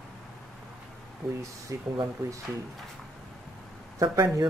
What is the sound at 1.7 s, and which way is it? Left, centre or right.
Speech, right.